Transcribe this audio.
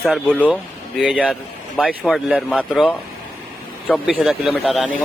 Sir blue, 2022 মডেলের, মাত্র 24,000 kilometre running.